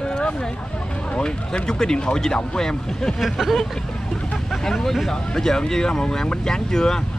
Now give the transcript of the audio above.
Ôi, thêm chút cái điện thoại di động của em. Anh không có gì đâu. Bây giờ chứ mọi người ăn bánh tráng chưa?